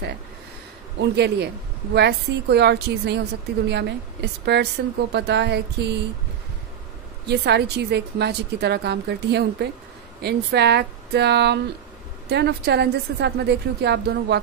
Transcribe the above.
है उनके लिए, वैसी कोई और चीज़ नहीं हो सकती दुनिया में। इस पर्सन को पता है कि ये सारी चीज़ एक मैजिक की तरह काम करती है उन पे। In fact 10 of challenges के साथ मैं देख रही हूँ कि आप दोनों।